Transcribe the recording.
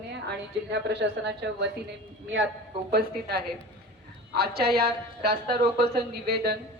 आणि जिल्हा प्रशासनाच्या वतीने मी आज उपस्थित आहे. आजच्या या रास्ता रोकोचं निवेदन.